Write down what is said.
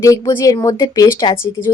দেখবো যে এর মধ্যে পেস্ট আছে কি।